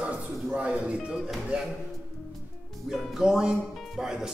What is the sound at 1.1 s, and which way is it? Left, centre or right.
Music, centre.